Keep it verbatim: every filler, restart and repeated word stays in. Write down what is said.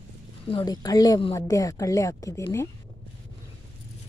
ನೋಡಿ, ಕಳ್ಳೆ ಮಧ್ಯೆ ಕಳ್ಳೆ ಹಾಕಿದ್ದೀನಿ.